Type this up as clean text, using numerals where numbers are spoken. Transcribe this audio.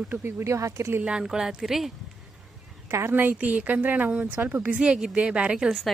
ಯೂಟ್ಯೂಬಿಗೆ video ಹಾಕಿರಲಿಲ್ಲ ಅನ್ಕೊಳತ್ತೀರಿ. ಕಾರಣ ಐತಿ, ಏಕಂದ್ರೆ ನಾವು ಒಂದು ಸ್ವಲ್ಪ ಬ್ಯುಸಿಯಾಗಿದ್ದೆ ಬೇರೆ ಕೆಲಸದಾಗ.